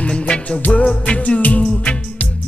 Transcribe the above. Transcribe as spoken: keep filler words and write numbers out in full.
Man got a work to do.